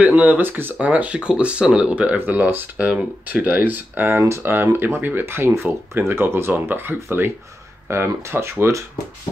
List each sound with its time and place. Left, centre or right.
0.0 s speech: right